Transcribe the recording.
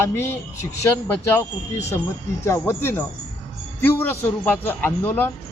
आम्ही शिक्षण बचाव कृती समितीच्या वतीनं तीव्र स्वरूपाचं आंदोलन.